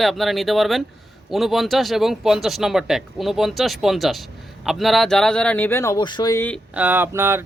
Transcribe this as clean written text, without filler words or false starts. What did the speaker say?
আপনারা নিতে পারবেন 49 এবং 50 নম্বর ট্যাগ, 49 50। আপনারা যারা যারা নেবেন অবশ্যই আপনার।